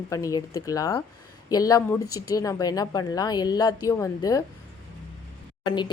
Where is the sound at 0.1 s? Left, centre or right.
Centre.